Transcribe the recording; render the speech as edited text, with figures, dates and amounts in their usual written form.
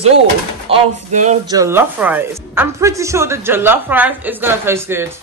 Result of the jollof rice. I'm pretty sure the jollof rice is gonna taste good.